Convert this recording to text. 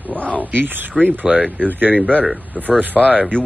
Wow. Each screenplay is getting better. The first five, you